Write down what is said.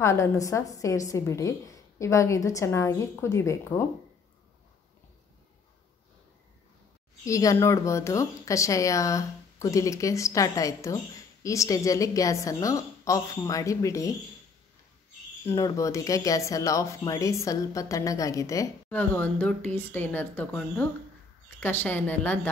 ಹಾಲನ್ನು ಸಹ ಸೇರಿಸಿ ಬಿಡಿ. ಇವಾಗ ಇದು ಚೆನ್ನಾಗಿ ಕುದಿಬೇಕು. ಈಗ ನೋಡ್ಬೋದು ಕಷಾಯ ಕುದಿಲಿಕ್ಕೆ ಸ್ಟಾರ್ಟ್ ಆಯಿತು. ಈ ಸ್ಟೇಜಲ್ಲಿ ಗ್ಯಾಸನ್ನು ಆಫ್ ಮಾಡಿ ಬಿಡಿ. ನೋಡ್ಬೋದು ಈಗ ಗ್ಯಾಸೆಲ್ಲ ಆಫ್ ಮಾಡಿ ಸ್ವಲ್ಪ ತಣ್ಣಗಾಗಿದೆ. ಇವಾಗ ಒಂದು ಟೀ ಸ್ಟೈನರ್ ತಗೊಂಡು ಕಷಾಯನೆಲ್ಲ.